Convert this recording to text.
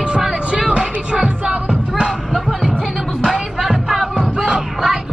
Trying to chill, they be trying to solve with the thrill. No pun intended, was raised by the power of will. Like.